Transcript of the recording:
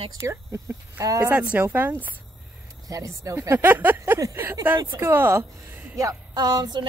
Next year. Is that Snowfence? That is snow fencing. That's cool. Yep. So